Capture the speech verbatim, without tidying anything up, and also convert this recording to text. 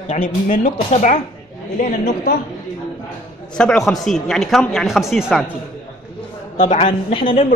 يعني من نقطة سبعة إلين النقطة سبعة وخمسين، يعني كم؟ يعني خمسين سنتي. طبعا نحن نرمي.